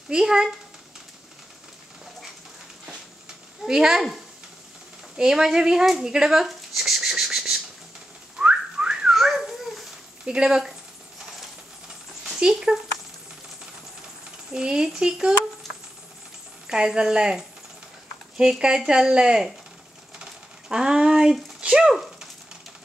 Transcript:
विहान, विहान, ए माझ्या विहान, इकडे बघ, इकडे बघ. चिकू, ए चिकू, काय चाललंय हे? काय चाललंय? आय चू.